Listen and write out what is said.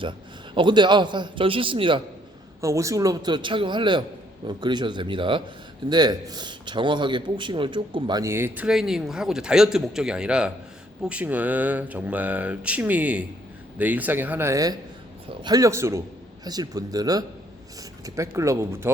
자, 근데 전 싫습니다. 온스글러브부터 착용할래요. 그러셔도 됩니다. 근데 정확하게 복싱을 조금 많이 트레이닝하고 이제 다이어트 목적이 아니라 복싱을 정말 취미, 내 일상의 하나의 활력소로 하실 분들은 이렇게 백글러브부터.